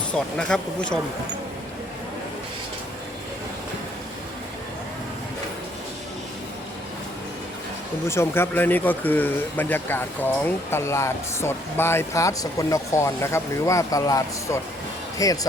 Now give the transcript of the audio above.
สดนะครับคุณผู้ชม คุณผู้ชมครับและนี่ก็คือบรรยากาศของตลาดสดบายพาสสกลนครนะครับ หรือว่าตลาดสดเทศ